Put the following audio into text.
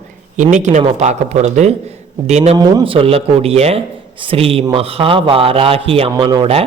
இன்னைக்கு நம்ம பார்க்க போகிறது தினமும் சொல்லக்கூடிய ஸ்ரீ மகாவாராகி அம்மனோட.